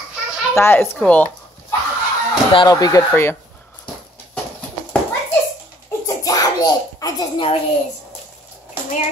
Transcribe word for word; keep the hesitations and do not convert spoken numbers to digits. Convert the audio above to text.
That is cool. That'll be good for you. What's this? It's a tablet. I just know it is. Come here.